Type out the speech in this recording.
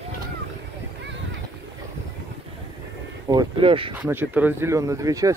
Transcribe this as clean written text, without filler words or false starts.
Вот, пляж, значит, разделен на две части.